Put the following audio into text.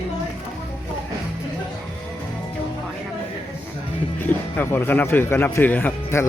ถ้าคนเขานับถือก็นับถือครับแต่